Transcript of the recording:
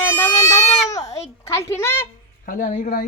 दमन दमन खालती ना. खाली आणि इकडं.